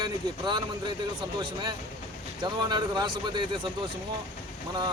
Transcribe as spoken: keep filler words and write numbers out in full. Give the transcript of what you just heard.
ప్రధానమంత్రి అయితే కూడా సంతోషమే, చంద్రబాబు నాయుడుకు రాష్ట్రపతి అయితే సంతోషము. మన.